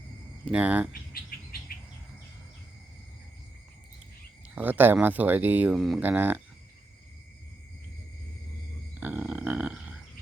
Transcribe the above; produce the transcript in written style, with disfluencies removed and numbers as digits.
เนี่ยฮะ เขาก็แตกมาสวยดีอยู่เหมือนกันนะ